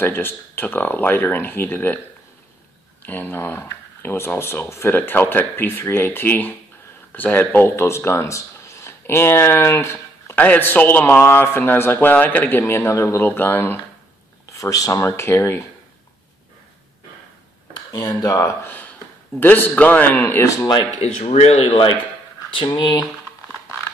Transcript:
I just took a lighter and heated it. And it was also fit a Kel-Tec P3AT because I had both those guns. And I had sold them off, and I was like, well, I got to get me another little gun for summer carry. And this gun is really like, to me,